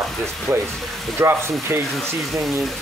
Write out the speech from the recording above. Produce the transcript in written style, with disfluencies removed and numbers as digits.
This place. I dropped some Cajun seasoning.